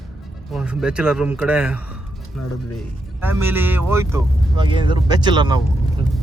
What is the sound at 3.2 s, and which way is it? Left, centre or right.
A man's voice, centre.